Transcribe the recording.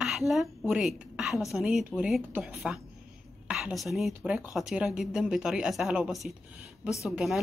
أحلى وراك، أحلى صينية وراك تحفة، أحلى صينية وراك خطيرة جدا بطريقة سهلة وبسيطة. بصوا الجمال.